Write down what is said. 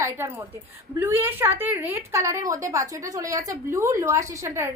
শাড়িটার মধ্যে ব্লু এর সাথে রেড কালারের মধ্যে পাচ্ছ। এটা চলে যাচ্ছে ব্লু, লোয়ার সেকশনটা।